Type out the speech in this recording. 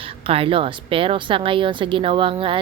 Carlos. Pero sa ngayon, sa ginawa nga